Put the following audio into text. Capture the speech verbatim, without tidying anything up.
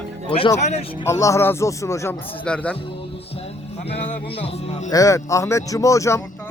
Hocam, Allah razı olsun hocam sizlerden. Kameralar bunu da alsın abi. Evet, Ahmet Cuma hocam.